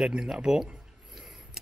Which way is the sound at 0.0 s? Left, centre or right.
Centre.